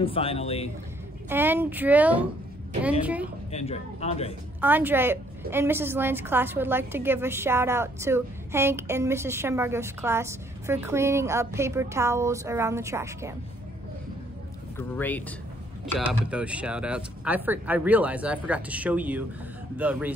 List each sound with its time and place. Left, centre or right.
0.0 s a man's voice: centre
1.3 s speech: centre
3.5 s a man's voice: centre
4.6 s a woman's voice: centre
14.8 s speech: centre